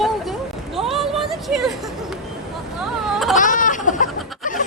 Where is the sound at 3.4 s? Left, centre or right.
Left.